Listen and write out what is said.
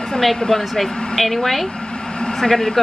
Some makeup on his face anyway. So I'm gonna go.